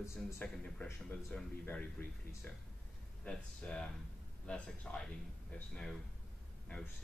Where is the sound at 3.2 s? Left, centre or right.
Centre.